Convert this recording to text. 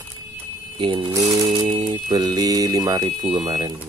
Ini beli 5.000 kemarin.